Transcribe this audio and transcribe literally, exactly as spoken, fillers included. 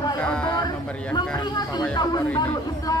Memeriahkan pawai obor ini.